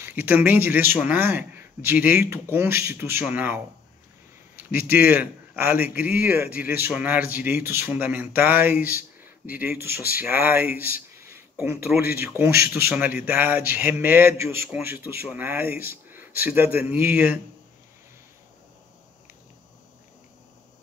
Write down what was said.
E também de lecionar direito constitucional, de ter a alegria de lecionar direitos fundamentais, direitos sociais, controle de constitucionalidade, remédios constitucionais, cidadania.